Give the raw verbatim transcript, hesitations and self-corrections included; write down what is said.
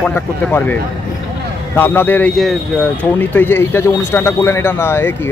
Contact করতে পারবে। তা আপনাদের এই যে ছৌ নৃত্য, এই যে এইটা যে অনুষ্ঠানটা করলেন, এটা না এ কি?